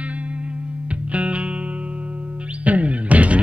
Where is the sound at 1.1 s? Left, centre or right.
Right.